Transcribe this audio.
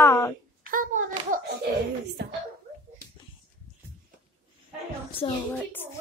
Hop on a hook. Okay, let me stop. So let's.